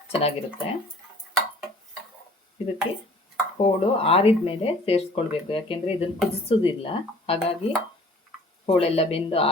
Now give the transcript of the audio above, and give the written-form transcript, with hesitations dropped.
ಚೆನ್ನಾಗಿರುತ್ತೆ. ಇದಕ್ಕೆ ಹೋಳು ಆರಿದ ಮೇಲೆ ಸೇರಿಸ್ಕೊಳ್ಬೇಕು, ಯಾಕೆಂದರೆ ಇದನ್ನು ಕುದಿಸೋದಿಲ್ಲ. ಹಾಗಾಗಿ ಹೋಳೆಲ್ಲ ಬೆಂದು.